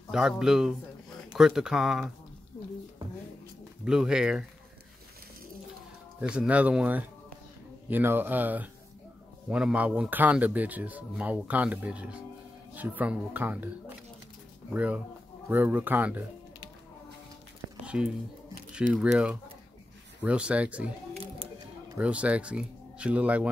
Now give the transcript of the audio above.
Dark blue, Crypticon, blue hair. There's another one. You know, one of my Wakanda bitches. My Wakanda bitches. She from Wakanda. Real, real Wakanda. She real, real sexy. Real sexy. She look like one.